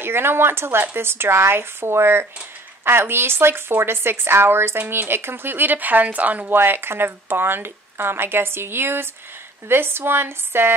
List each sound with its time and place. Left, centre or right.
0.0 s speech: right
6.5 s speech: right